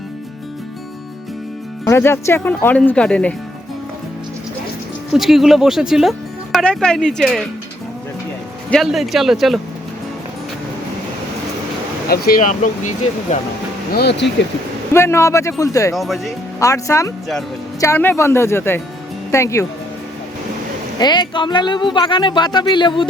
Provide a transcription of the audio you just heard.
আমরা যাচ্ছি এখন অরেঞ্জ গার্ডেনে। পুচকিগুলো বসেছিল। আরে কয় নিচে, জলদি চলো চলো। अब फिर हम लोग नीचे से जाना है। हाँ, ठीक है, ठीक है। सुबह 9 बजे खुलते हैं। 9 बजे। और शाम 4 बजे। 4 में बंद हो जाता है। Thank you. এ কমলা লেবু বাগানে বাতাবি লেবু।